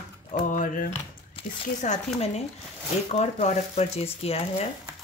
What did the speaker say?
और इसके साथ ही मैंने एक और प्रोडक्ट परचेज़ किया है।